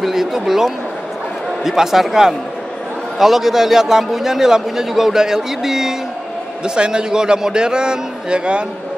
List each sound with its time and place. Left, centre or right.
0.0 s a man's voice: centre